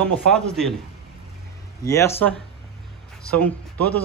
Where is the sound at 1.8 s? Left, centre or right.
Centre.